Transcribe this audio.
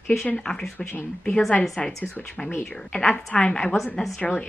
After switching because I decided to switch my major. And at the time, I wasn't necessarily